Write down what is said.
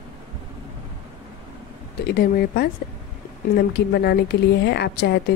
तो इधर मेरे पास नमकीन बनाने के लिए है, आप चाहे तो।